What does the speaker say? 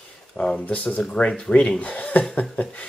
This is a great reading.